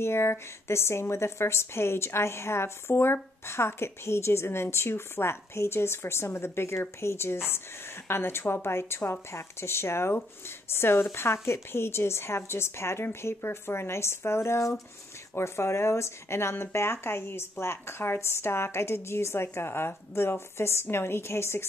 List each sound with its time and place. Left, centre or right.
0.0 s a woman's voice: left